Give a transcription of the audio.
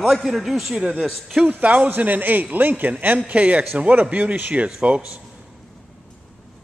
I'd like to introduce you to this 2008 Lincoln MKX, and what a beauty she is, folks.